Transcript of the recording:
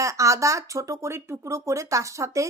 আদা ছোট করে টুকরো করে তার সাথে।